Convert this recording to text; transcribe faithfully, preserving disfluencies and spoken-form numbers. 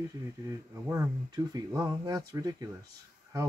A worm two feet long? That's ridiculous. How